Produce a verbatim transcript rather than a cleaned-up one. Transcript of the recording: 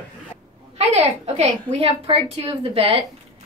Hi there. Okay, we have part two of the bet.